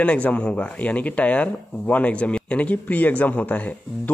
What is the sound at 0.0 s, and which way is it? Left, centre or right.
Speech, centre.